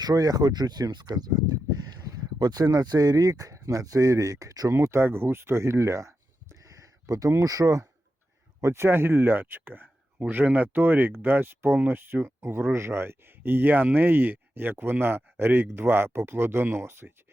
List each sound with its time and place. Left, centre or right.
0.0 s speech: right
0.8 s speech: right
2.6 s speech: right
6.6 s a sound: right
8.6 s speech: right